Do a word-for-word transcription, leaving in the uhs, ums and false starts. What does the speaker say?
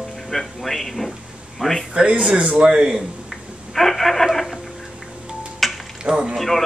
That's lame. Your face is lame. Oh, no. You know what?